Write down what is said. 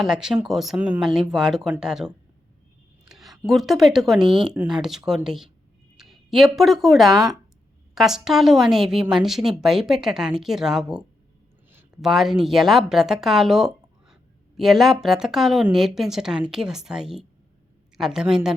లక్ష్యం కోసం మిమ్మల్ని వాడుకుంటారు. గుర్తుపెట్టుకొని నడుచుకోండి. ఎప్పుడు కూడా కష్టాలు అనేవి మనిషిని భయపెట్టడానికి రావు. వారిని ఎలా బ్రతకాలో నేర్పించటానికి వస్తాయి. అర్థమైందా?